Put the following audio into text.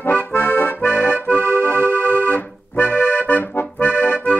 (no speech)